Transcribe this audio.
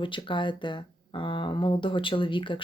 Ви чекаєте молодого чоловіка.